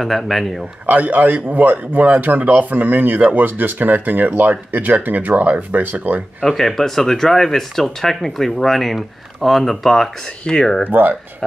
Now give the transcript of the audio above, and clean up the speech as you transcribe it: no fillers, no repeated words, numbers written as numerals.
From that menu. When I turned it off from the menu, that was disconnecting it, like ejecting a drive, basically. Okay, but so the drive is still technically running on the box here. Right.